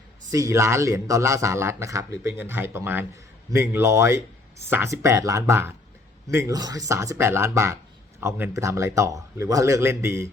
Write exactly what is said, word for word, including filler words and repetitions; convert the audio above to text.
สี่ ล้านเหรียญดอลลาร์สหรัฐนะครับ หรือเป็นเงินไทยประมาณ ร้อยสามสิบแปด ล้านบาท ร้อยสามสิบแปด ล้านบาท เอาเงินไปทำอะไรต่อ หรือว่าเลิกเล่นดี